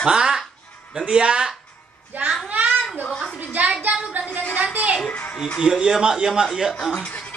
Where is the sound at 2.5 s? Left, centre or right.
Right.